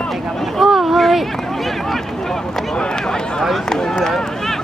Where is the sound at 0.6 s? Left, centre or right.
Centre.